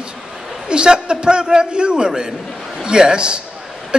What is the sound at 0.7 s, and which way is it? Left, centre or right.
Speech, right.